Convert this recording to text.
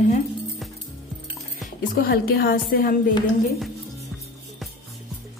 हैं। इसको हल्के हाथ से हम बेलेंगे।